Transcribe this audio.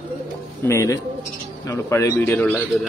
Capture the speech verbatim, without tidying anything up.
Mail നമ്മൾ പഴയ വീഡിയോയിലുള്ള ഇത്.